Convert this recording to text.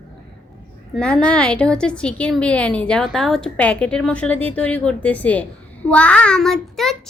না না, এটা হচ্ছে চিকেন বিরিয়ানি, যাও তা হচ্ছে প্যাকেটের মশলা দিয়ে তৈরি করতেছে। ওয়া, আমার তো।